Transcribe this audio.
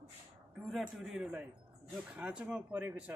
टुरा टुरीहरूलाई जो खाँचोमा परेको छ।